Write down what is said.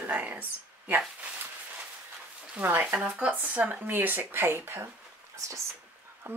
Layers. Yeah. Right, and I've got some music paper. It's just, I'm